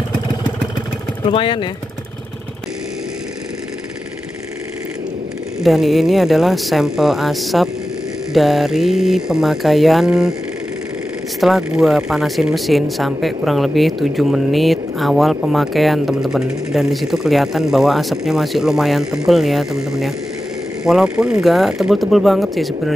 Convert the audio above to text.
Lumayan ya. Dan ini adalah sampel asap dari pemakaian setelah gua panasin mesin sampai kurang lebih 7 menit awal pemakaian teman-teman. Dan di situ kelihatan bahwa asapnya masih lumayan tebel ya teman-teman ya. Walaupun nggak tebel-tebel banget sih sebenarnya.